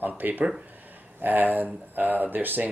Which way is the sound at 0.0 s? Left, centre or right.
Right.